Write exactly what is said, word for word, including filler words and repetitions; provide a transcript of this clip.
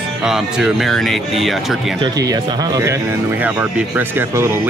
Um, to marinate the uh, turkey in. Turkey, yes, uh-huh, okay. okay. And then we have our beef brisket, put a little